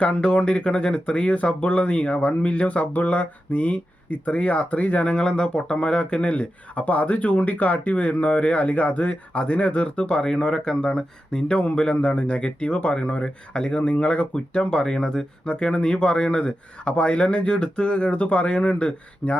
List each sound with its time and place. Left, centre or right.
0.0 s speech: left
15.4 s speech: left